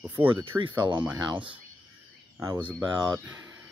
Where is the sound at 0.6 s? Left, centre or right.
Centre.